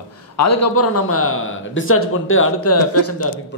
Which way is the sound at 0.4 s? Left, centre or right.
Left.